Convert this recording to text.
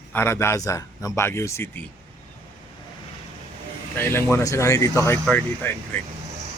Arradaza ng Baguio City. Kain lang muna sila dito kay Carlita and Greg.